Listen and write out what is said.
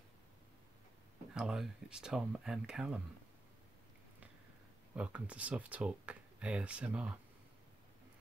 Hello, it's Tom and Callum. Welcome to Soft Talk ASMR.